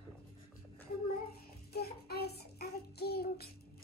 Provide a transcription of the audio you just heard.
The ice again.